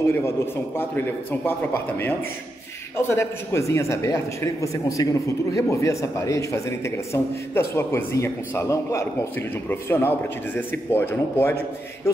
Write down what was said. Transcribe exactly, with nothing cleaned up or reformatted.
No elevador são quatro, são quatro apartamentos. Aos adeptos de cozinhas abertas, creio que você consiga no futuro remover essa parede, fazer a integração da sua cozinha com o salão, claro, com o auxílio de um profissional para te dizer se pode ou não pode. Eu